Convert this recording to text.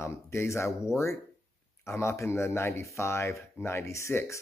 Days I wore it, I'm up in the 95, 96.